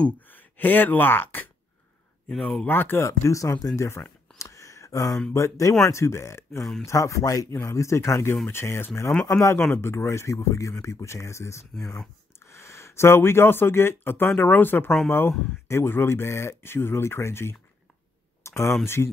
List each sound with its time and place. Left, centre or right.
0.2 s speech: left
2.2 s speech: centre
2.6 s speech: left
3.1 s speech: left
4.4 s a sound: left
5.3 s speech: left
18.4 s a sound: left